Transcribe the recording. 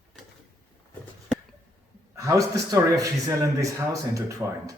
How's the story of Giselle and this house intertwined?